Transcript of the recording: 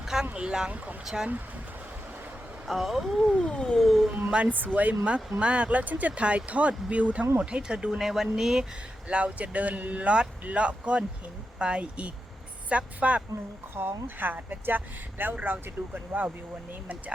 ข้างหลังของฉัน โอ้มันสวยมาก ๆ แล้วฉันจะถ่ายทอดวิวทั้งหมดให้เธอดูในวันนี้ เราจะเดินลอดเลาะก้อนหินไปอีกสักฟากหนึ่งของหาดนะจ๊ะ แล้วเราจะดูกันว่าวิววันนี้มันจะ